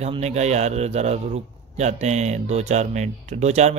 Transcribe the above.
हमने कहा यार ज़रा रुक जाते हैं 2-4 मिनट। 2-4।